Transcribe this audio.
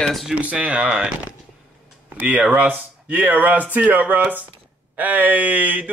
That's what you were saying? All right. Yeah, Russ. Yeah, Russ. Tee up, Russ. Hey,